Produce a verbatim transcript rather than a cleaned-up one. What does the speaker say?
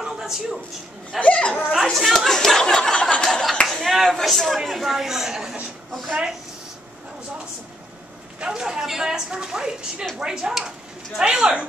No, that's huge. That's Yeah. huge. I challenge you. She never showed any body language. Okay? That was awesome. That was what happened. I asked her to break. She did a great job. Taylor!